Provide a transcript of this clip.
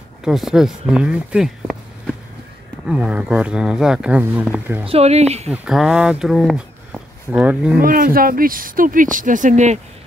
To sve snimiti. Moja Gordana Zakaj ne bi bila Sorry. u kadru. Gordanice. Moram zaobići stupić da se ne.